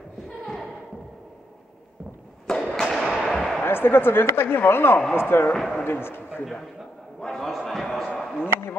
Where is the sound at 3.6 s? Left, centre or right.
Left.